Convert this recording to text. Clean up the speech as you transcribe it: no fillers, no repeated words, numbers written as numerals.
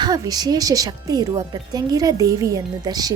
ವಿಶೇಷ ಶಕ್ತಿ ಇರುವ ಪ್ರತ್ಯಂಗಿರ ದೇವಿಯನ್ನು.